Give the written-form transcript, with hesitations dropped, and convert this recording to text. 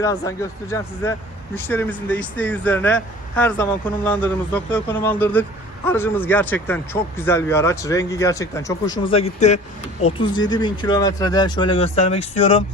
Birazdan göstereceğim size. Müşterimizin de isteği üzerine her zaman konumlandırdığımız noktaya konumlandırdık. Aracımız gerçekten çok güzel bir araç. Rengi gerçekten çok hoşumuza gitti. 37.000 kilometrede, şöyle göstermek istiyorum.